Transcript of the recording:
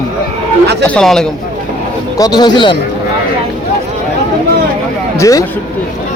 আসসালামু আলাইকুম। কত চাইছিলেন? জি।